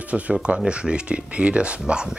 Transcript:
Ist das ja keine schlechte Idee, das machen wir.